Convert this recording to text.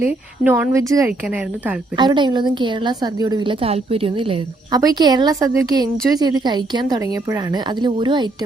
Non veg കഴിക്കാനായിരുന്നു താല്പര്യം. ആ ഒരു ടൈമിലൊന്നും കേരള സദ്യയോട് വലിയ താല്പര്യമൊന്നും ഇല്ലായിരുന്നു. അപ്പോൾ ഈ കേരള സദ്യയൊക്കെ എൻജോയ് ചെയ്ത് കഴിക്കാൻ തുടങ്ങിയപ്പോഴാണ് അതിൽ ഓരോ ഐറ്റം.